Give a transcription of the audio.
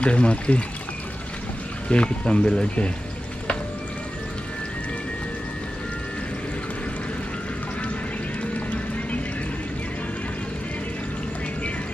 Udah mati. Oke, kita ambil aja ya.